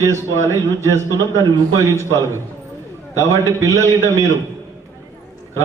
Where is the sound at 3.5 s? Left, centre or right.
Right.